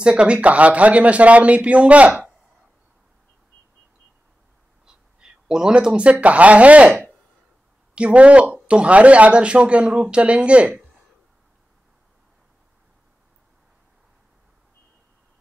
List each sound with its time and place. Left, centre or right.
0.0 s speech: centre
5.5 s speech: centre